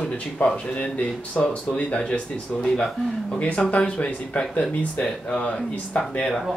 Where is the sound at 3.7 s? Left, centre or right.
Left.